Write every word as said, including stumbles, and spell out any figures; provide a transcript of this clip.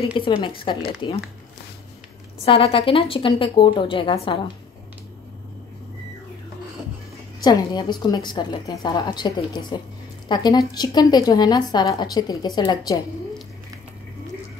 तरीके से मैं मिक्स कर लेती हूँ सारा, ताकि ना चिकन पे कोट हो जाएगा सारा। चलें जी, अब इसको मिक्स कर लेते हैं सारा अच्छे तरीके से, ताकि ना चिकन पे जो है ना सारा अच्छे तरीके से लग जाए।